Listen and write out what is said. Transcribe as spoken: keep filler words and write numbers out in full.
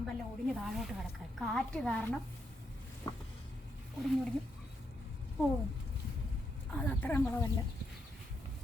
കമ്പെല്ലാം ഒടിഞ്ഞ് താഴോട്ട് കിടക്കുക. കാറ്റ് കാരണം ഒടിഞ്ഞൊടിഞ്ഞ് പോകും. അതത്രയും വളവല്ല.